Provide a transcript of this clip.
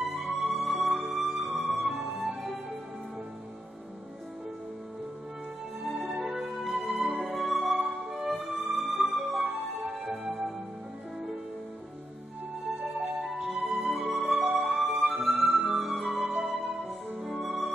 (no speech)